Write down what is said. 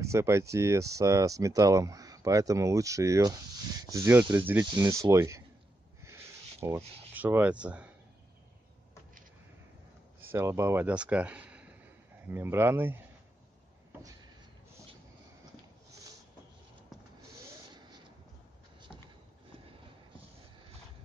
Пойти с металлом, поэтому лучше ее сделать разделительный слой. Вот, обшивается вся лобовая доска мембраной.